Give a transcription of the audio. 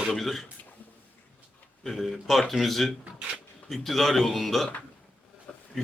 Olabilir. Partimizi iktidar yolunda.